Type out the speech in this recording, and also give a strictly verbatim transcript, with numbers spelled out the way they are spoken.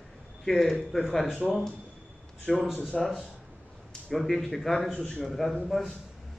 Και το ευχαριστώ σε όλους εσάς για ό,τι έχετε κάνει στους συνεργάτες μας.